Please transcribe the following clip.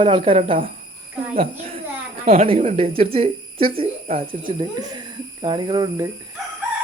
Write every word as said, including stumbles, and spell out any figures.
ആൾക്കാരാട്ടാ. കാണികളുണ്ട്. ചിരിച്ച് ചിരിച്ച്, ആ ചിരിച്ചിട്ടുണ്ട്. കാണികളുണ്ട്.